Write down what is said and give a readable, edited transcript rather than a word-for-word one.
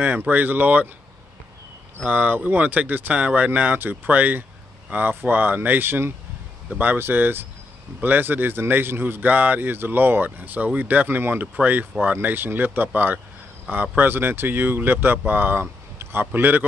Amen. Praise the Lord. We want to take this time right now to pray for our nation. The Bible says, blessed is the nation whose God is the Lord. And so we definitely want to pray for our nation, lift up our president to you, lift up our political